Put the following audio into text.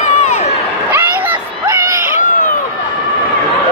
Kayla, sprint!